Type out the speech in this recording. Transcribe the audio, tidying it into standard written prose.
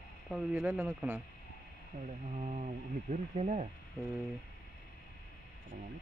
പകുതിയിലല്ല നിക്കണേ. ആ, ഉള്ളി കയറിയിട്ടില്ലല്ലേ?